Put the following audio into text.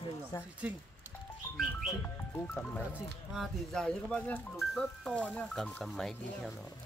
Nhỏ xinh xinh. Nhỏ xinh. Cú cầm máy. Hoa thì dài như các bác nhé, đục rất to nhá. Cầm máy đi theo nó.